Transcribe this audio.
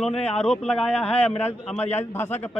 उन्होंने आरोप लगाया है अमर्यादित भाषा का।